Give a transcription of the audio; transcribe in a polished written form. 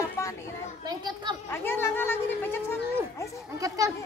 Lengketkan. Lagi, lagi, lagi dipecek sana. Ayo, sih. Lengketkan.